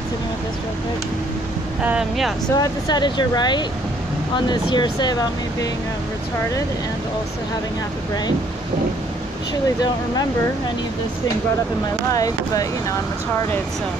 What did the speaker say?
Sitting with this real quick. Yeah, so I've decided you're right on this hearsay about me being retarded and also having half a brain. Truly don't remember any of this being brought up in my life, but you know, I'm retarded, so.